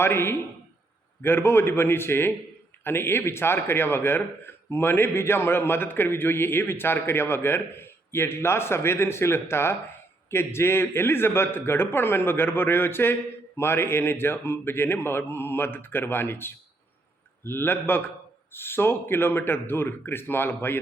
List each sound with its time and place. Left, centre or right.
0.0 s speech: left